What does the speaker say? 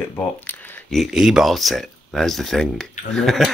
But he bought it. There's the thing.